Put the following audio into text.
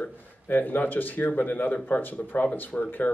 not just here, but in other parts of the province where